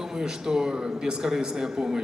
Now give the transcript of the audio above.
Думаю, что бескорыстная помощь.